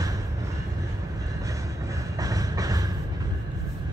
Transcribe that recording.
(no speech)